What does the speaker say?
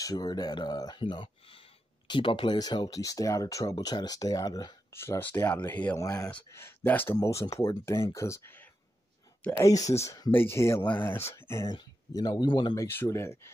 Sure that, keep our players healthy, stay out of trouble, try to stay out of the headlines. That's the most important thing, because the Aces make headlines, and, we want to make sure that